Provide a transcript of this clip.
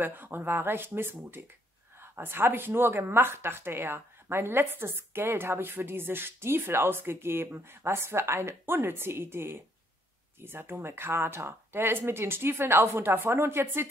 Und war recht missmutig. Was habe ich nur gemacht, dachte er. Mein letztes Geld habe ich für diese Stiefel ausgegeben. Was für eine unnütze Idee. Dieser dumme Kater, der ist mit den Stiefeln auf und davon und jetzt sitze